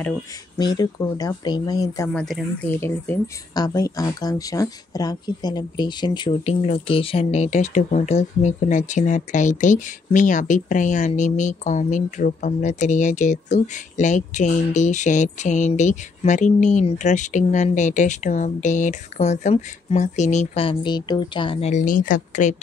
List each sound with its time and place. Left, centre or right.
0.6 s speech: centre
2.1 s speech: centre; by 22.6 s left